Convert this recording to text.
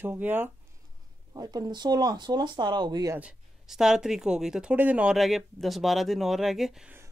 हो गया आज 15, 16, 16, 17 हो गई, आज 17 तारीख हो गई, तो थोड़े दिन और रह गए, 10-12 दिन और रह गए।